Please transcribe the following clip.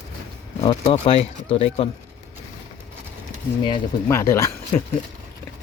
เอาต่อไปตัวใดก่อน แม่จะพึ่งมาเด้อล่ะ